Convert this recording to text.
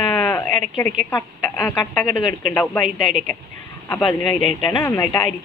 ഇടയ്ക്കിടയ്ക്ക് കട്ട കെടുക്കുന്നുണ്ടാവും മൈദയുടെയൊക്കെ. അപ്പോൾ അതിന് വേണ്ടിയിട്ടാണ് നന്നായിട്ട്.